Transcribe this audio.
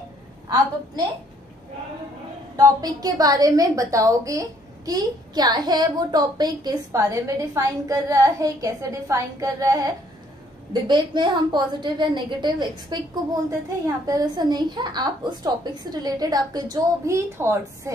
आप अपने टॉपिक के बारे में बताओगे कि क्या है वो टॉपिक, किस बारे में डिफाइन कर रहा है, कैसे डिफाइन कर रहा है। डिबेट में हम पॉजिटिव या नेगेटिव एस्पेक्ट को बोलते थे, यहाँ पर ऐसा नहीं है। आप उस टॉपिक से रिलेटेड आपके जो भी थॉट्स है।